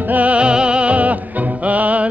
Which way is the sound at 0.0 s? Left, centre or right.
Right.